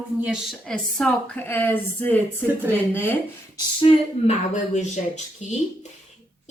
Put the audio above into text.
Również sok z cytryny, 3 małe łyżeczki.